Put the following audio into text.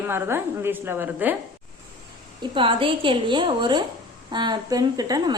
மாதிரி தான் இங்கிலீஷில் வருது. இப்போ அதே கேள்வியை ஒரு பெண்கிட்ட நம்ம